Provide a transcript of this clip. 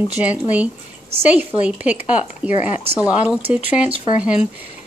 Gently, safely pick up your axolotl to transfer him.